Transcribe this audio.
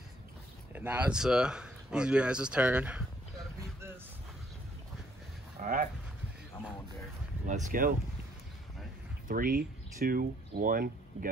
And now it's these guys' turn. Gotta beat this. All right. I'm on, Derek. Let's go. 3, 2, 1, go.